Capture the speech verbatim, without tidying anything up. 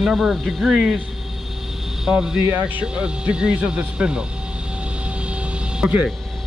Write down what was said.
Number of degrees of the actual uh, degrees of the spindle. Okay.